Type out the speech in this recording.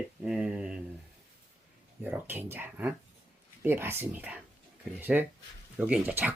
이렇게 이제 빼봤습니다. 그래서 여기 이제.